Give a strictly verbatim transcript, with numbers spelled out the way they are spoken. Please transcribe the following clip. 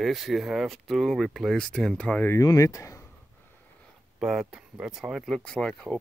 You have to replace the entire unit, but that's how it looks like.